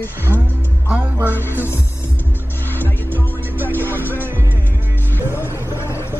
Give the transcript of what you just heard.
On purpose. Now you're throwing it back in my face.